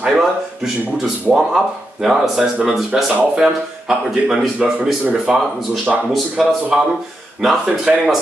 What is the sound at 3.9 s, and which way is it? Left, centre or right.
A man's voice, centre.